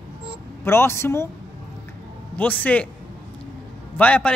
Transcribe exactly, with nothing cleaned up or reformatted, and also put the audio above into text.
Próximo, você vai aparecer.